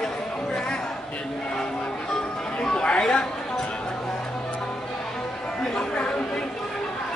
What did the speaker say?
Huệ đó.